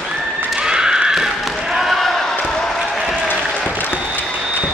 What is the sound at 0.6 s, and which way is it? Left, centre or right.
Neigh, centre.